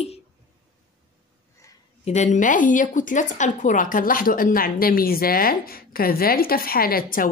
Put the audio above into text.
إذا ما هي كتلة الكرة؟ كنلاحظوا أن عندنا ميزان كذلك في حالة.